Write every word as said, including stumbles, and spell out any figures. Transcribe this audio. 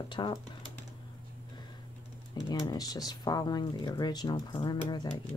Top. Again, it's just following the original perimeter that you